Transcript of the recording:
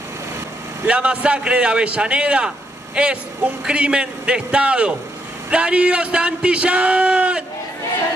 La masacre de Avellaneda es un crimen de Estado. ¡Darío Santillán!